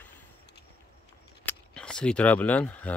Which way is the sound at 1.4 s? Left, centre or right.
Centre.